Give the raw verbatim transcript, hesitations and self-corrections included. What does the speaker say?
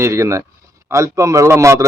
ഇരിക്കുന്നത്. അല്പം വെള്ളം മാത്രമേ.